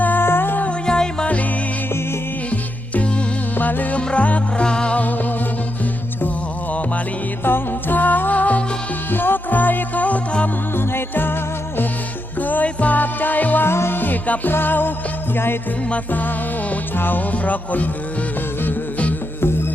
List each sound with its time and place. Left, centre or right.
0.0 s music: left
0.9 s music: centre
2.5 s music: left
3.9 s music: left
7.4 s music: left
9.0 s music: left
10.8 s music: left
12.4 s music: left
13.7 s music: left
16.1 s music: left
19.4 s music: left